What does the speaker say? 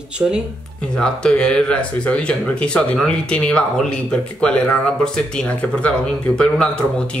Spiccioli. Esatto, che il resto vi stavo dicendo, perché i soldi non li tenevamo lì, perché quella era una borsettina che portavamo in più per un altro motivo.